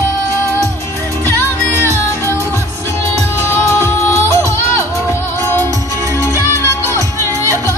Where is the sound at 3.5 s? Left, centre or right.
Left.